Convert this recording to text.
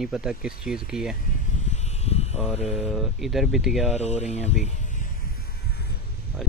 नहीं पता किस चीज़ की है। और इधर भी तैयार हो रही हैं अभी। और।